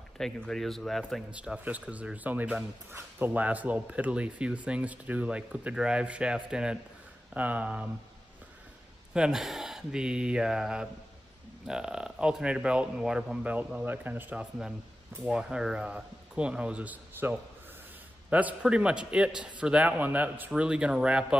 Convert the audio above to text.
taking videos of that thing and stuff, just because there's only been the last little piddly few things to do, like put the drive shaft in it, then the alternator belt and water pump belt, all that kind of stuff, and then water coolant hoses. So that's pretty much it for that one. That's really going to wrap up.